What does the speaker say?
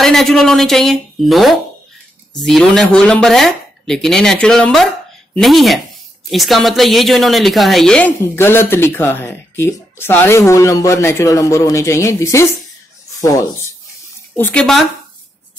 Natural होने चाहिए? No, zero ने होल नंबर है लेकिन ये नेचुरल नंबर नहीं है। इसका मतलब ये जो इन्होंने लिखा है ये गलत लिखा है कि सारे whole number natural number होने चाहिए, this is false. उसके बाद।